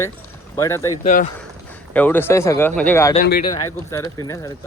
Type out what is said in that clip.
But आता इथं एवढंच आहे सगळं, म्हणजे गार्डन बिर्डन आहे खूप सारं फिरण्यासारखं.